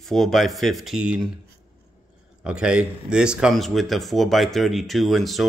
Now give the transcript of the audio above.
4x15. Okay, this comes with the 4x32 and so